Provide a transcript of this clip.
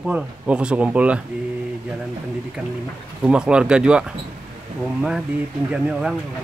Oh, ke Sekumpul lah. Di Jalan Pendidikan 5. Rumah keluarga jua. Rumah dipinjami orang, orang.